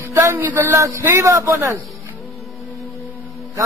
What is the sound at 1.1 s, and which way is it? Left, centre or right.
Speech, right.